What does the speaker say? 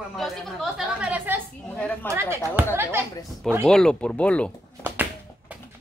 Yo sí, porque vos te lo mereces. Mujeres maltratadoras de hombres. Por bolo, por bolo.